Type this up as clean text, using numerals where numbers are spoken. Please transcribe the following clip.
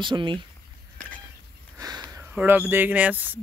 मौसमी। और अब देख रहे हैं।